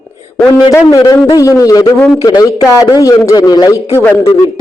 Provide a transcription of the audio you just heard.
உன்னிடமிருந்து இனி எதுவும் கிடைக்காது என்ற நிலைக்கு வந்துவிட்டாய்.